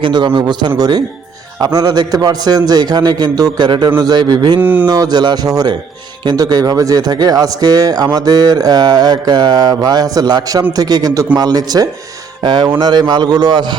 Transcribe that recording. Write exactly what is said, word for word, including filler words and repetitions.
কিন্তু আমি অবস্থান করি। আপনারা দেখতে পাচ্ছেন যে এখানে কিন্তু ক্যারেট অনুযায়ী বিভিন্ন জেলা শহরে কিন্তু এইভাবে যেয়ে থাকে। আজকে আমাদের আহ, এক আহ, ভাই আছে লাকসাম থেকে কিন্তু মাল নিচ্ছে। আহ, ওনার এই মালগুলো।